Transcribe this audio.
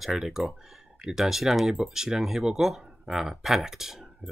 잘 됐고 일단 실행해보고 아, panicked.